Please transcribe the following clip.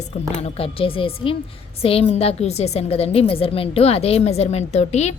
చేసుకుంటున్నాను. కట్ చేసేసి సేమ్ ఇందాక యూజ్ చేశాను కదండి మెజర్మెంటు, అదే మెజర్మెంట్ తోటి.